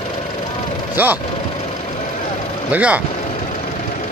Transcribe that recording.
行，没事。